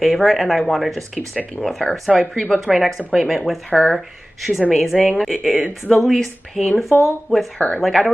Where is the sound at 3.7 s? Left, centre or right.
Centre.